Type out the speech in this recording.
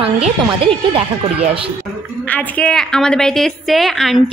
সঙ্গে তোমাদের একটু দেখা করিয়ে আসি। আজকে আমাদের বাড়িতে এসছে আন্টি।